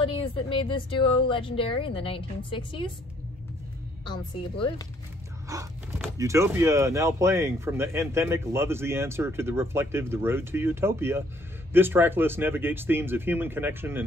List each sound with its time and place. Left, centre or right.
0.0 s speech: left
4.0 s speech: centre
5.5 s speech: centre